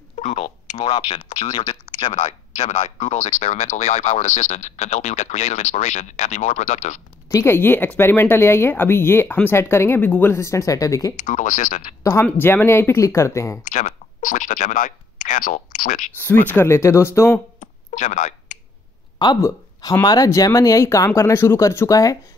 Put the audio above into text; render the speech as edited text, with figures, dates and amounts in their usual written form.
Google. More option. Choose your Gemini. Gemini, Google's experimental AI-powered assistant, can help you get creative inspiration and be more productive. ठीक है, ये experimental AI है, अभी ये हम set करेंगे, अभी Google assistant set है, देखिए। Google Assistant. तो हम जेमिनी AI पे क्लिक करते हैं, Gemini. Switch to Gemini. Cancel. Switch. Switch कर लेते हैं दोस्तों। Gemini. अब हमारा जेमिनी AI काम करना शुरू कर चुका है।